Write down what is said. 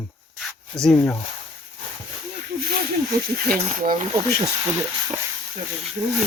Зимнього. Ну, тут зовсім потихеньку, але Ох, щас буде. через другий.